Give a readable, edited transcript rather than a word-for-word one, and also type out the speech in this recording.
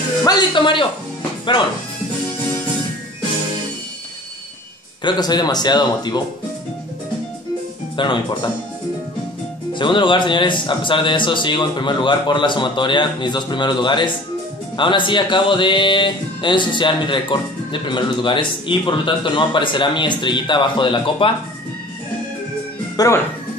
¡Maldito Mario! Pero bueno. Creo que soy demasiado emotivo. Pero no me importa. Segundo lugar, señores. A pesar de eso, sigo en primer lugar por la sumatoria. Mis dos primeros lugares. Aún así, acabo de ensuciar mi récord de primeros lugares. Y por lo tanto no aparecerá mi estrellita abajo de la copa. Pero bueno.